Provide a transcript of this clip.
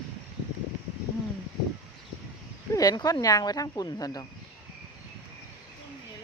คือเห็นคนย่างไปทางพุ่นซั่นดอก